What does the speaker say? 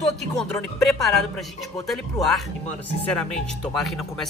Tô aqui com o drone preparado pra gente botar ele pro ar. E, mano, sinceramente, tomara que não comece.